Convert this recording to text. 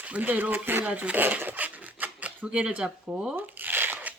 먼저 이렇게 해가지고 두 개를 잡고.